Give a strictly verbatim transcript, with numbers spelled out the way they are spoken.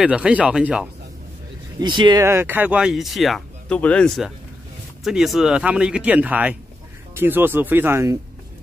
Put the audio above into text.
位置很小很小，一些开关仪器啊都不认识。这里是他们的一个电台，听说是非常。